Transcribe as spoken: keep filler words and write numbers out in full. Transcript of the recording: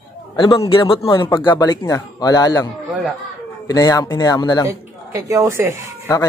Ano bang ginabot mo nung pagkabalik niya? Wala lang. Wala. Pinayaan, hinayaan mo na lang. Kay, kay Kyose. Okay.